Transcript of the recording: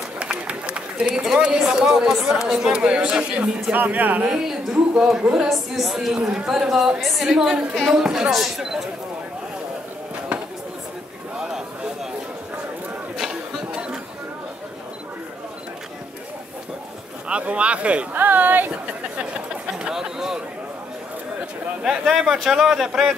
Tretje mesto torej Stane Podbevšek in Mitja Peternelj, drugo Gorazd Justin in prvo Simon Lotrič. A pomahaj. Dajmo čelade prej.